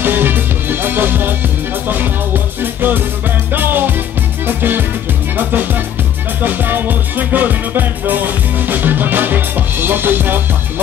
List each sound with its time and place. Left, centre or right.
0.0 s music: right